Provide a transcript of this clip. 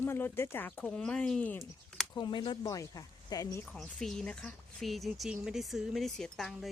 มารดเจ๊จ๋าคงไม่รดบ่อยค่ะ แต่อันนี้ของฟรีนะคะ ฟรีจริง ๆ ไม่ได้ซื้อไม่ได้เสียตังค์เลย